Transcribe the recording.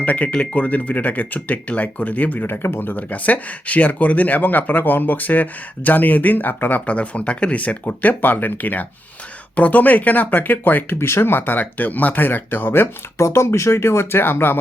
বাটনটাকে click করে দিন, ভিডিওটাকে ছোট্ট একটি লাইক করে দিয়ে ভিডিওটাকে বন্ধুদের কাছে শেয়ার করে দিন এবং আপনারা কমেন্ট বক্সে জানিয়ে দিন আপনারা আপনাদের ফোনটাকে রিসেট করতে পারলেন কিনা। প্রথমে এখানে আপনাকে কয়েকটি বিষয় মাথায় রাখতে হবে। প্রথম বিষয়টি হচ্ছে আমরা